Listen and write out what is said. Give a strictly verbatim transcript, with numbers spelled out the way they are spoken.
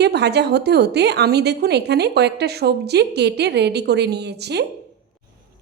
ভাজা হতে হতে আমি দেখুন এখানে কয়েকটা সবজি কেটে রেডি করে নিয়েছি।